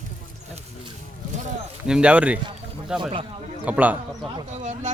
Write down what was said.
ನಿಮ್ದು ಯಾವ್ರಿ? ಕೊಪ್ಪಳ.